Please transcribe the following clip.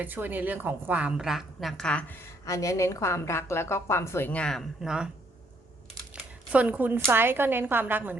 ช่วยในเรื่องของความรักนะคะ อันนี้เน้นความรักแล้วก็ความสวยงามเนาะ ส่วนคุณไฟก็เน้นความรักเหมือน